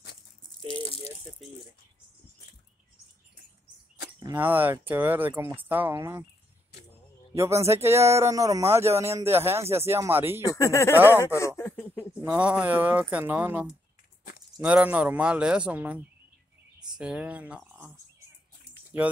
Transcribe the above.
T y S tigre. Nada que ver de cómo estaban, man. Yo pensé que ya era normal, ya venían de agencia así amarillos como estaban, pero no, yo veo que no era normal eso, man. Sí, no. Yo